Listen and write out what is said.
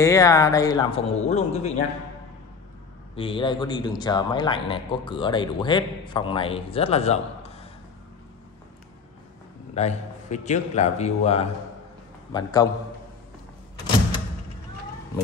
Đây làm phòng ngủ luôn quý vị nhé. Vì đây có đi đường chờ, máy lạnh này, có cửa đầy đủ hết. Phòng này rất là rộng. Đây, phía trước là view ban công.